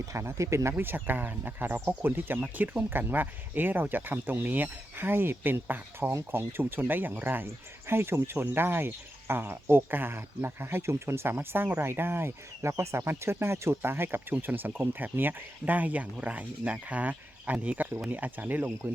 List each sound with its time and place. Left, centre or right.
0.1 s speech: right
0.8 s speech: right
6.6 s speech: right